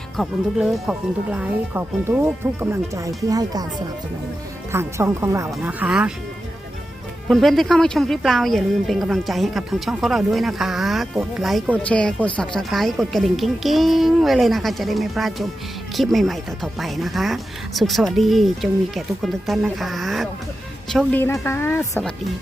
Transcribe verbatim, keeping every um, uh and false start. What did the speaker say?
ขอบคุณทุก love ขอบคุณทุกไลค์ขอบคุณทุกทุกกำลังใจที่ให้การสนับสนุนทางช่องของเรานะคะ เพื่อนๆที่เข้ามาชมคลิปเราอย่าลืมเป็นกำลังใจให้กับทางช่องของเราด้วยนะคะ กดไลค์กดแชร์กด subscribe กดกระดิ่งกิ้งๆ ไว้เลยนะคะ จะได้ไม่พลาดชมคลิปใหม่ๆต่อๆไปนะคะ สุขสวัสดีจงมีแก่ทุกคนทุกท่านนะคะ โชคดีนะคะ สวัสดี